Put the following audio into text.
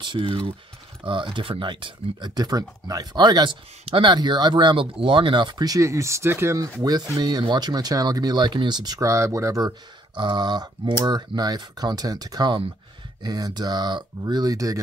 to a different knife. All right, guys, I'm out here. I've rambled long enough. Appreciate you sticking with me and watching my channel. Give me a like, give me a subscribe, whatever. More knife content to come, and really digging.